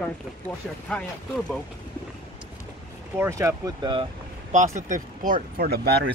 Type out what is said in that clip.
The Porsche Cayenne Turbo. Porsche put the positive port for the battery.